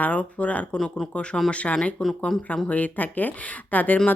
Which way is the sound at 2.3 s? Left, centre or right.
Centre.